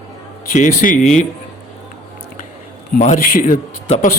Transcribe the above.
చేసి మహర్షి తపస్సు.